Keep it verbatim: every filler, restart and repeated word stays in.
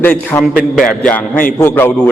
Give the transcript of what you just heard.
ได้ทำเป็นแบบอย่างให้พวกเราดู。